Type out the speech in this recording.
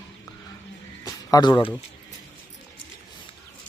అటు చూడు, అటు.